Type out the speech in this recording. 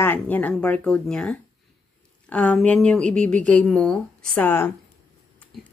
Yan ang barcode niya. Yan yung ibibigay mo sa